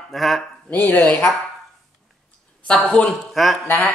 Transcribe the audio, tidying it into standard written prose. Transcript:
นะฮะ นี่เลยครับ สรรพคุณ ฮะ นะฮะ